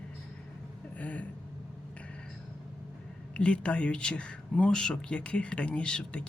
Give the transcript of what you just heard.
Літаючих мошок, яких раніше в такій